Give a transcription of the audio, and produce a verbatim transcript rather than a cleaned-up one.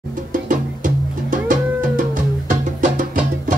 (no speech)